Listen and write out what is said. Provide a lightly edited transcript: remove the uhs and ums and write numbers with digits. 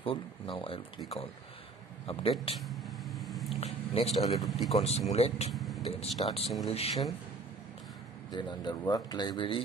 Now I will click on update. Next I will have to click on simulate, then start simulation, then under work library.